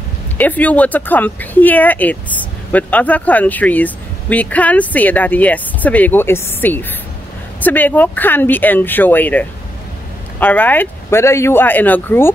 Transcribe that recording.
If you were to compare it with other countries, we can say that yes, Tobago is safe. Tobago can be enjoyed. All right? Whether you are in a group.